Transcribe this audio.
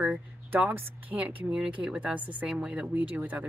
Dogs can't communicate with us the same way that we do with other.